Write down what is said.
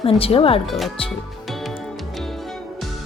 మంచిగా వాడుకోవచ్చు.